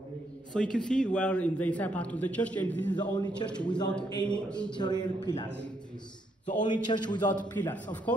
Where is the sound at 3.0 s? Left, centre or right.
Centre.